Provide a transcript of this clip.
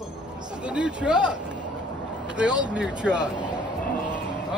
This is the new truck. The old new truck.